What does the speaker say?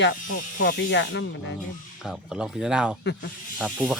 ยะพ่อปิยะนำบ่ได้เด้ ครับก็ลองพิจารณาเอาครับผู้